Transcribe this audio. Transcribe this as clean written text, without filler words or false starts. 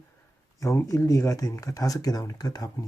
0, 1, 2가 되니까 5개 나오니까 답은.